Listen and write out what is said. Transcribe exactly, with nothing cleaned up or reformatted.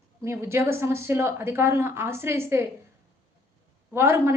మీ ఉద్యోగ సమస్యలో అధికారులను ఆశ్రయిస్తే వారు మన.